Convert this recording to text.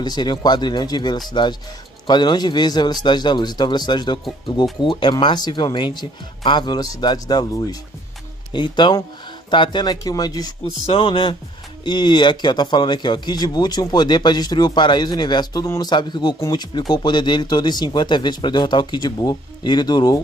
Seria um quadrilhão de velocidade, quadrilhão de vezes a velocidade da luz. Então a velocidade do Goku é massivelmente a velocidade da luz. Então tá tendo aqui uma discussão, né? E aqui, ó, tá falando aqui, ó, Kid Buu tinha um poder para destruir o paraíso do universo. Todo mundo sabe que o Goku multiplicou o poder dele todo em 50 vezes para derrotar o Kid Buu. E ele durou.